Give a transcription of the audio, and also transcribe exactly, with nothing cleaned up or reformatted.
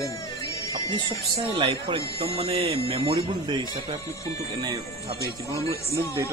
আপুনি চবচে লাইফৰ একদম মানে মেমৰেবল ডে হিচাপে আপুনি কোনটোক এনে ভাবে জীৱনত? মোক ডেটো।